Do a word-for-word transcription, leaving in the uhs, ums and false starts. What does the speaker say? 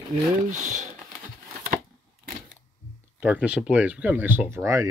Is Darkness Ablaze. We got a nice little variety.